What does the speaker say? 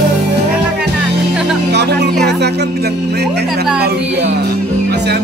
Enak-enak. Kamu belum merasakan bilang enak. Udah. Masih.